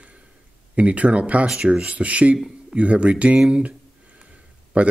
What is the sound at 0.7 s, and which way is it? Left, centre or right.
Speech, right.